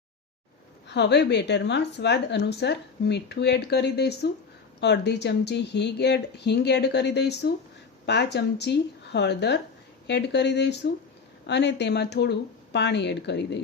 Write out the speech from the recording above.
હવે બેટરમાં સ્વાદ અનુસાર મીઠું એડ કરી દઈશું, અડધી ચમચી હિંગ એડ કરી દઈશું, 5 ચમચી હળદર એડ કરી દઈશું અને તેમાં થોડું પાણી એડ કરી દઈશું.